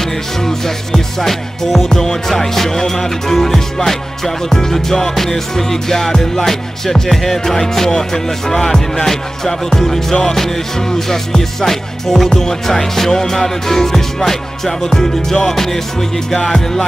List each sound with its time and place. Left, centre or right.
0.4 s music: centre